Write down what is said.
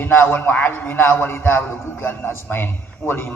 Wal muallimina wal idawil asmain.